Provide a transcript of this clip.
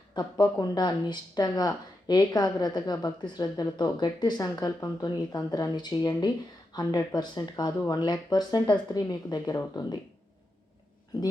తప్పకుండా నిష్టగా, ఏకాగ్రతగా, భక్తి శ్రద్ధలతో, గట్టి సంకల్పంతో ఈ తంత్రాన్ని చేయండి. 100% కాదు, 1,00,000% ఆ స్త్రీ మీకు దగ్గర అవుతుంది.